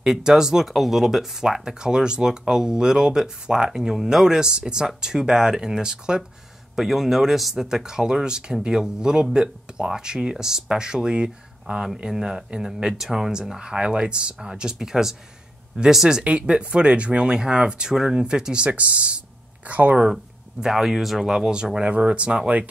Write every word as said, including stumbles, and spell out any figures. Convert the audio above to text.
It does look a little bit flat. The colors look a little bit flat, and you'll notice it's not too bad in this clip, but you'll notice that the colors can be a little bit blotchy, especially um, in the, in the midtones and the highlights, uh, just because this is eight bit footage. We only have two hundred fifty-six color values or levels or whatever. It's not like